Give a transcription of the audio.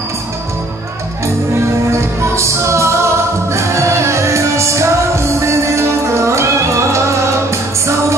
Beyaz kan beni anam.